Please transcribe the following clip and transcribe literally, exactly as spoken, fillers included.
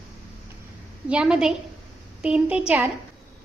यामध्ये तीन ते चार.